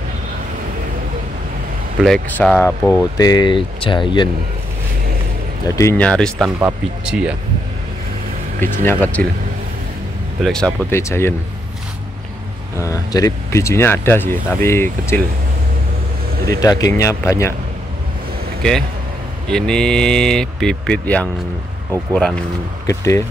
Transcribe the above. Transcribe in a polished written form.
Black Sapote Giant. Jadi nyaris tanpa biji ya, bijinya kecil. Black Sapote Giant. Nah, jadi bijinya ada sih, tapi kecil. Jadi dagingnya banyak. Oke, ini bibit yang ukuran gede.